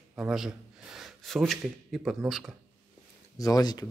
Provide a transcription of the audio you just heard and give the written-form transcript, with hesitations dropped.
Она же с ручкой и подножка. Залазить удобно.